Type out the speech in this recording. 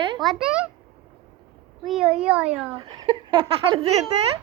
ওতে। আর জেতে।